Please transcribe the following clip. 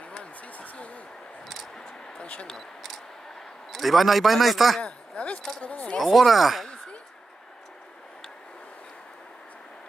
Ahí van, sí, ahí. Están yendo. Ahí van, ahí van, ahí está. La ves, está tratando de Ahora. Ahí.